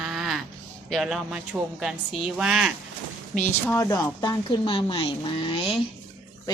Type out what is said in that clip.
เดี๋ยวเรามาชมกันซิว่า มีช่อดอกตั้งขึ้นมาใหม่ไหม